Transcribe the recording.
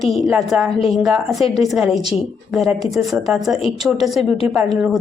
ती लाचा, लेहंगा असे ड्रेस घालायची. घरात तिचं स्वतःचं एक छोटंसं ब्युटी पार्लर होतं.